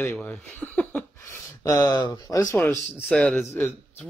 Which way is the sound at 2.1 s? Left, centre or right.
Left.